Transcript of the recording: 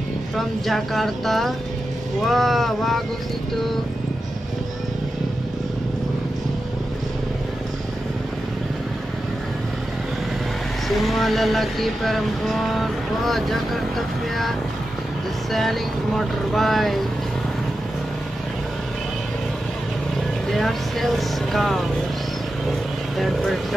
From Jakarta. Wah, bagus itu. Semua lelaki perempuan. Wah, Jakarta Fair, the selling motorbike. They are sales cars.